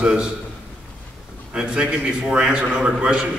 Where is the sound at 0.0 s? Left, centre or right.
Centre.